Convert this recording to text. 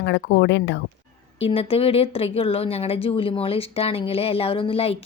ഞങ്ങളുടെ കൂടെ ഉണ്ടാവും. ഇന്നത്തെ വീഡിയോ ഇത്രയ്ക്കുള്ളൂ. ഞങ്ങളുടെ ജൂലി മോളെ ഇഷ്ടമാണെങ്കിൽ എല്ലാവരും ഒന്ന് ലൈക്ക്.